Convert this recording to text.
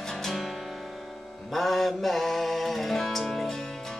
My Magdalene.